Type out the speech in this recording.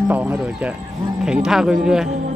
檔喺度啫，其他嗰啲咧。